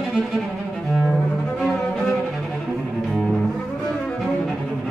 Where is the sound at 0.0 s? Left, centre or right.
Centre.